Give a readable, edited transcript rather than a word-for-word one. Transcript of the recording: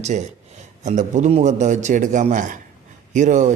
அந்த புதுமுகத்தை வச்சு எடுக்காமல் ஹீரோவை.